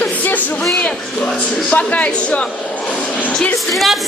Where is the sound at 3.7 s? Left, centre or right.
Centre.